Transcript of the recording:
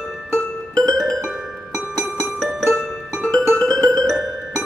(no speech)